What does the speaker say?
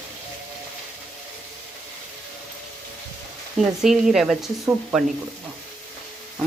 இந்த சிறுகீரை வச்சு சூப் பண்ணி கொடுப்போம்.